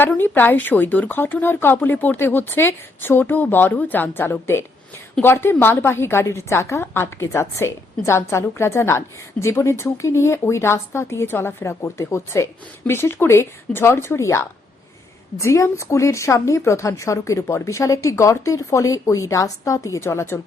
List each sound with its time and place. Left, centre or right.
0.2 s a woman's voice: left